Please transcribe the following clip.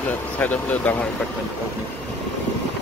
চাইডৰ ফালে ডাঙৰ এপাৰ্টমেণ্ট এটা।